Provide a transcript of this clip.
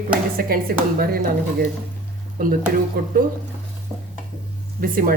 20 ಸೆಕೆಂಡ್ಸಿಗೆ ಒಂದು ಬಾರಿ ನಾನು ಹೀಗೆ ಒಂದು ತಿರುವು ಕೊಟ್ಟು ಬಿಸಿ ಮಾಡಿ.